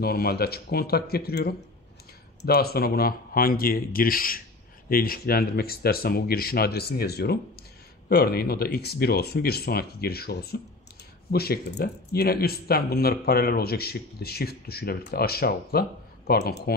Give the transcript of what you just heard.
Normalde açık kontak getiriyorum. Daha sonra buna hangi girişle ilişkilendirmek istersem o girişin adresini yazıyorum. Örneğin o da x1 olsun. Bir sonraki giriş olsun. Bu şekilde. Yine üstten bunları paralel olacak şekilde shift tuşuyla birlikte aşağı okla, pardon.